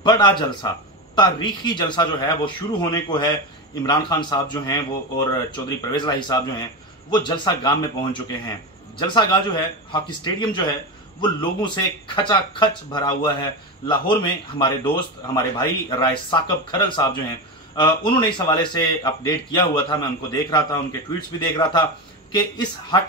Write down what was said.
बड़ा जलसा, तारीखी जलसा जो है वो शुरू होने को है। इमरान खान साहब जो हैं वो और चौधरी परवेज़ इलाही साहब जो हैं वो जलसा गाह में पहुंच चुके हैं। जलसा गाह जो है, हॉकी स्टेडियम जो है वो लोगों से खचाखच भरा हुआ है। लाहौर में हमारे दोस्त, हमारे भाई राय साकब खरल साहब जो हैं, उन्होंने इस हवाले से अपडेट किया हुआ था। मैं उनको देख रहा था, उनके ट्वीट्स भी देख रहा था कि इस